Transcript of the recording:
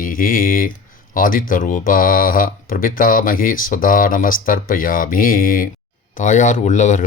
ஆதித்தரூபாக பிரபிதாமகி ஸ்வதா நமஸ்தர்ப்பயாமி. தாயார் உள்ளவர்கள்.